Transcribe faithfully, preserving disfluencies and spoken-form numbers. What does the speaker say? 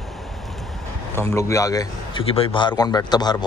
तो हम लोग भी आ गए, क्योंकि भाई बाहर कौन बैठता, बाहर।